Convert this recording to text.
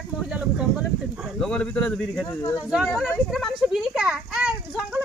মহিলা লোক জঙ্গলের ভিতরে ঢুকে। জঙ্গলের ভিতরে বিড়ি খাইতে। জঙ্গলের ভিতরে মানুষ বিড়ি খায়? এই জঙ্গলের।